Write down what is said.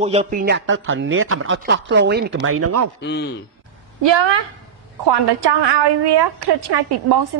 ពួកយើងពីរនាក់ទៅធានាថាមិនឲ្យឆ្លោះឆ្លោទេមីកមីហ្នឹងហ៎។ យើងណាគ្រាន់តែចង់ឲ្យវាឃ្លាតឆ្ងាយពីបង។